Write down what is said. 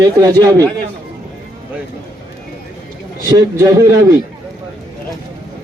Sheikh Raziabi, Sheikh Zaheerabi.